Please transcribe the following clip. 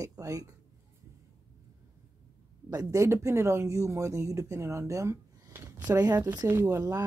Like they depended on you more than you depended on them. So they have to tell you a lie.